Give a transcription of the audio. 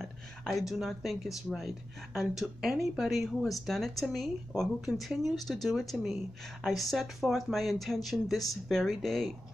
I do not think it's right. And to anybody who has done it to me or who continues to do it to me, I set forth my intention this very day.